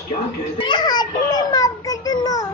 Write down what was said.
क्या कहते? हाथ में।